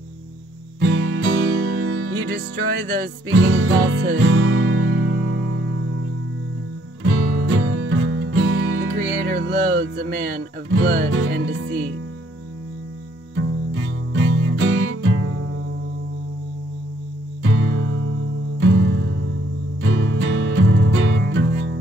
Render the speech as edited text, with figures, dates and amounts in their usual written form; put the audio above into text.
You destroy those speaking falsehood. The Creator loathes a man of blood and deceit.